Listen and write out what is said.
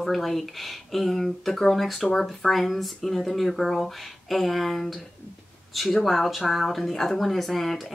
Lake, and the girl next door befriends, you know, the new girl, and she's a wild child and the other one isn't.